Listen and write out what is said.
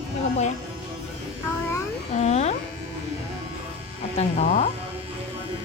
이거 뭐야? 응? 어떤 거?